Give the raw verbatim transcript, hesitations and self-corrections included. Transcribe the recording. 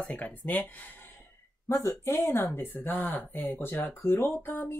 正解ですね。まず A なんですが、えー、こちら、クロタミ